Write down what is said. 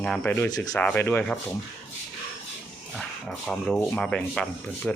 งานไปด้วยศึกษาไปด้วยครับผม เอาความรู้มาแบ่งปันเพื่อนๆ